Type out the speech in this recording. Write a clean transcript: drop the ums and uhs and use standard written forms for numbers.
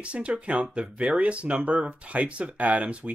Takes into account the various number of types of atoms we